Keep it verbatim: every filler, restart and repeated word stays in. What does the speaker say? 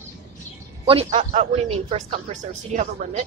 What do you, uh, uh, what do you mean first come, first serve? So do you have a limit?